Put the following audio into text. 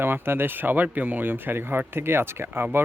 আপনাদের সবার প্রিয় মরিয়ম শাড়ি ঘর থেকে আজকে আবার।